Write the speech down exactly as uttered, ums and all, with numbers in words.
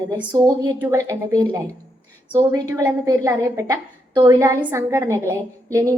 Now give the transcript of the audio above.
സോവിയറ്റുകൾ എന്ന പേരിലായിരുന്നു. സോവിയറ്റുകൾ എന്ന പേരിൽ അറിയപ്പെട്ട തൊഴിലാളി സംഘടനകളെ ലെനിൻ.